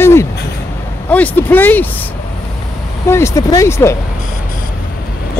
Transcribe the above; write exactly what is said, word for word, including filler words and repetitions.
Doing? Oh, it's the police! Look, it's the police, look.